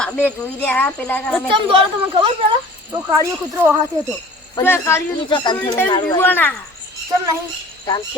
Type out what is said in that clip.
અમે જોઈ રહ્યા પેલા. ચમ દોડો, તમને ખબર પેલા તો કાળિયો કૂતરો હાથે હતો. પણ ઈ તો કંથેરું મારું. ચમ નહીં? કામ.